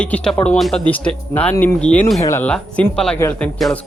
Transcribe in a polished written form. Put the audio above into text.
ಇಷ್ಟಪಡುವಂಥದ್ದು ಇಷ್ಟೇ, ನಾನು ನಿಮ್ಗೆ ಏನು ಹೇಳಲ್ಲ, ಸಿಂಪಲ್ ಆಗಿ ಹೇಳ್ತೇನೆ, ಕೇಳಿಸ್ಕೊ.